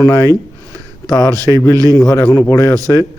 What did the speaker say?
নাই, তার সেই বিল্ডিং ঘর এখনও পড়ে আছে।